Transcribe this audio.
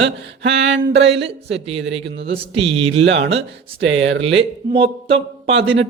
Hand rail set ചെയ്തിരിക്കുന്നത് സ്റ്റീലിലാണ്. സ്റ്റെയറിൽ മൊത്തം 18.